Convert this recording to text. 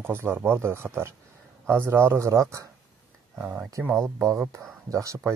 Козулар баардыгы катар. Азыр арыгыраак. Ким алып багып, жакшы.